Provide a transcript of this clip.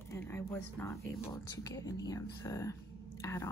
And I was not able to get any of the add-ons.